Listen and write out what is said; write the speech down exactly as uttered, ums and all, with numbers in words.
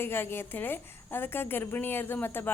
ಹೀಗಾಗಿ ಅಂಥೇಳಿ ಅದಕ್ಕೆ ಗರ್ಭಿಣಿಯರದು ಮತ್ತು.